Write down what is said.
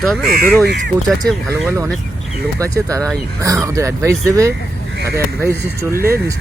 হবে। ওদেরও কোচ আছে, ভালো ভালো অনেক লোক আছে, তারা ওদের অ্যাডভাইস দেবে। তাদের অ্যাডভাইস চললে।